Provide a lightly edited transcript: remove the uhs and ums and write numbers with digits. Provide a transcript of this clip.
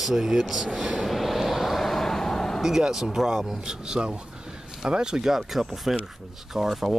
See, you got some problems. So I've actually got a couple fenders for this car if I